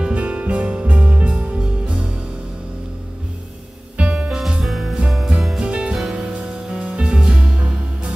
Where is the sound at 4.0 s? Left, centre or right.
Right.